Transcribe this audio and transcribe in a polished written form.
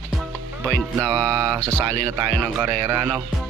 Point na sasali na tayo ng karera, no?